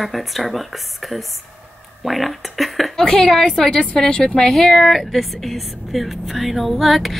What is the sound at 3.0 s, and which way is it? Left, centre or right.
A woman's voice, centre.